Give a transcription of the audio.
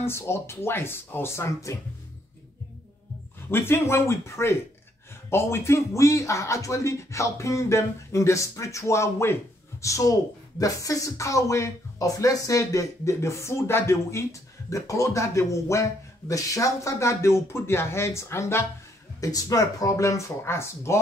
Once or twice or something. We think when we pray, or we think we are actually helping them in the spiritual way. So the physical way of, let's say, the food that they will eat, the clothes that they will wear, the shelter that they will put their heads under, it's not a problem for us. God.